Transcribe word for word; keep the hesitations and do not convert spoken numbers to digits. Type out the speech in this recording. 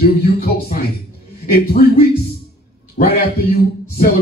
Do you co-sign it? In three weeks, right after you celebrate.